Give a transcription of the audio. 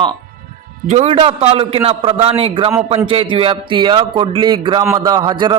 ಜೋಯಿಡಾ ತಾಲೂಕಿನ ಪ್ರಧಾನಿ ಗ್ರಾಮ ಪಂಚಾಯತ್ ವ್ಯಾಪ್ತಿಯ ಕೊಡ್ಲಿ ಗ್ರಾಮದ ಹಜರತ್.